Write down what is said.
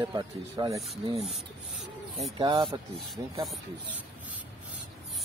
Patrícia, olha que lindo. Vem cá, Patrícia. Vem cá, Patrícia.